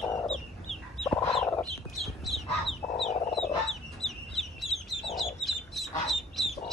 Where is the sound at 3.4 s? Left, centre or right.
Centre.